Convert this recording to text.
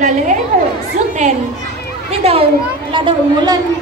Là lễ hội rước đèn. Đi đầu là đội múa lân.